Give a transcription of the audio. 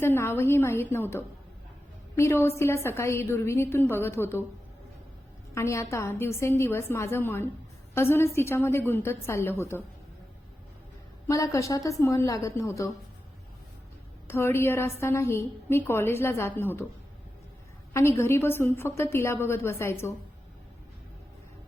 नावही माहीत नव्हतं. मी रोज तिला सकाळी दुर्बिणीतून बघत होतो आणि आता दिवसेंदिवस माझं मन अजूनच तिच्यामध्ये गुंतत चाललं होतं. मला कशातच मन लागत नव्हतं. थर्ड इयर असतानाही मी कॉलेजला जात नव्हतो आणि घरी बसून फक्त तिला बघत बसायचो.